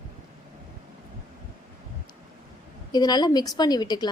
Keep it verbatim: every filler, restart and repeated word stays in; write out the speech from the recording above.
இது நல்லா மிக்ஸ் பண்ணி விட்டுக்கலாம்.